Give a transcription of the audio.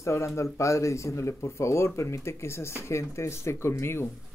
Está orando al Padre diciéndole: "Por favor, permite que esa gente esté conmigo".